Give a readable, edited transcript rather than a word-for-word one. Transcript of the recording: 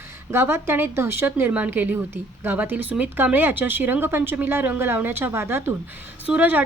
गावात त्याने दहशत निर्माण केली होती. गावातील सुमित कांबळे याच्याशी रंगपंचमीला रंग लावण्याच्या वादातून सूरज.